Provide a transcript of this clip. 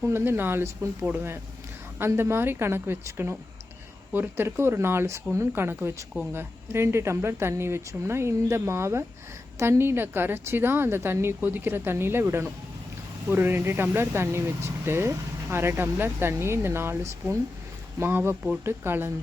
ஸ்பூன்லேருந்து 4 spoon போடுவேன். அந்த மாதிரி கணக்கு வச்சுக்கணும். ஒருத்தருக்கு ஒரு 4 ஸ்பூனுன்னு கணக்கு வச்சுக்கோங்க. 2 டம்ளர் தண்ணி வச்சோம்னா இந்த மாவை தண்ணியில் கரைச்சி தான் அந்த தண்ணி கொதிக்கிற தண்ணியில் விடணும். ஒரு 2 டம்ளர் தண்ணி வச்சுக்கிட்டு அரை டம்ளர் தண்ணி இந்த 4 ஸ்பூன் மாவை போட்டு கலந்து.